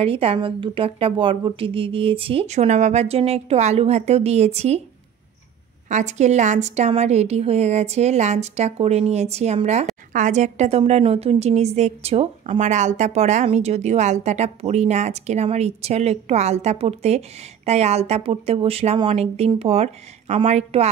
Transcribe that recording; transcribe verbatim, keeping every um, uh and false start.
তার মধ্যে দুটো একটা বরবটি দিয়ে দিয়েছি। সোনা বাবার জন্য একটু আলু ভাতেও দিয়েছি। আজকের লাঞ্চটা আমার রেডি হয়ে গেছে, লাঞ্চটা করে নিয়েছি আমরা। আজ একটা তোমরা নতুন জিনিস দেখছো, আমার আলতা পরা। আমি যদিও আলতাটা পরি না, আজকের আমার ইচ্ছা হলো একটু আলতা পরতে, তাই আলতা পরতে বসলাম অনেক দিন পর। আমার একটু।